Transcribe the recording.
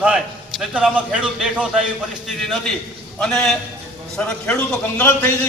થાય, નહીતર આમાં ખેડૂત બેઠો થાય એવી પરિસ્થિતિ નથી અને ખેડૂતો કંગાળ થઈ.